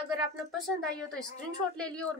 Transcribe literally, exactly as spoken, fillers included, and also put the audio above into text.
अगर आपने पसंद आई हो तो स्क्रीनशॉट ले लियो और।